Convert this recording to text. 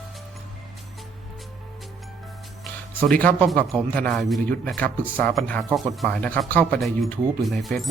สวัสดีครับพบกับผมทนายวีรยุทธ์นะครับปรึกษาปัญหาข้อกฎหมายนะครับ เข้าไปใน YouTube หรือใน Facebook